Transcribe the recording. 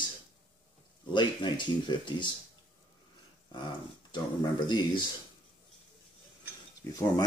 Late 1950s. Don't remember these. It's before my